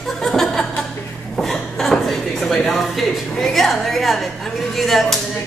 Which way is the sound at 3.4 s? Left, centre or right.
Centre.